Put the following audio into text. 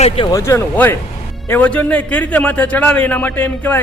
કે વજન હોય, એ વજનને કઈ રીતે માથે ચડાવે એના માટે એમ કહેવાય.